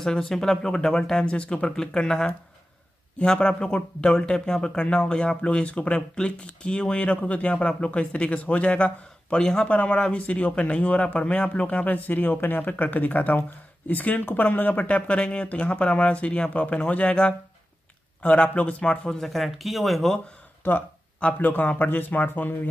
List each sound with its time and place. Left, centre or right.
0.0 s speech: centre
19.2 s speech: centre
20.6 s speech: left
21.4 s speech: left